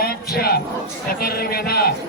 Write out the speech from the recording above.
మోక్ష చతుర్విధ.